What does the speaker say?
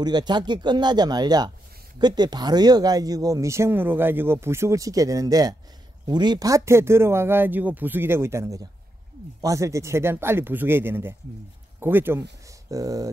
우리가 작기 끝나자마자 그때 바로 이어가지고 미생물을 가지고 부숙을 시켜야 되는데 우리 밭에 들어와 가지고 부숙이 되고 있다는 거죠. 왔을 때 최대한 빨리 부숙해야 되는데 그게 좀.